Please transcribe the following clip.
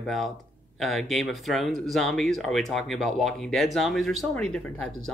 About Game of Thrones zombies? Are we talking about Walking Dead zombies? There's so many different types of zombies.